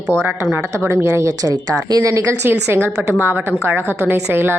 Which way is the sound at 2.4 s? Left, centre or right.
Right.